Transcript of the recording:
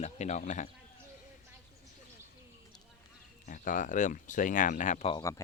นะพี่น้องนะฮะ ก็เริ่มสวยงามนะฮะพอกำแพ